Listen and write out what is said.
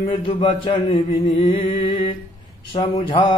मृदु बचन विनीत समुझा।